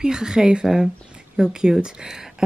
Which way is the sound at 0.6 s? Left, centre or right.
Centre.